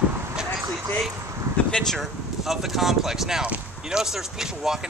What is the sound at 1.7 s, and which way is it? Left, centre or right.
Speech, centre.